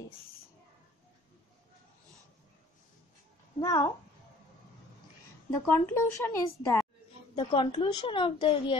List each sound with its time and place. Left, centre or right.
3.5 s speech: centre
5.7 s speech: centre
7.3 s a woman's voice: left